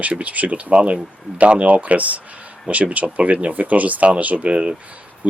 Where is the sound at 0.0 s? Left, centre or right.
Right.